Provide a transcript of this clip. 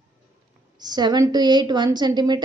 7 to 8 1 cm.